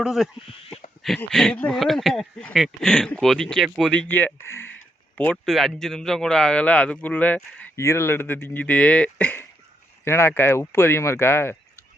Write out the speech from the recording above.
சுடுது. கொதிக்க கொதிக்க போட்டு 5 நிமிஷம் கூட ஆகலை, அதுக்குள்ளே ஈரல் எடுத்து திங்கிட்டே. என்னடா உப்பு அதிகமாக இருக்கா?